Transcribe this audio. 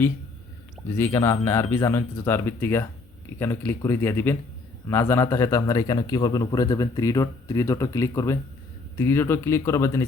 যদি এখানে আপনি আরবি জানেন তো আরবির থেকে এখানে ক্লিক করে দিয়ে দিবেন। না জানা থাকে তো আপনারা এখানে কী করবেন, উপরে দেবেন three dot, three ডটও click করবেন। থ্রি ডটও ক্লিক করার বাদে।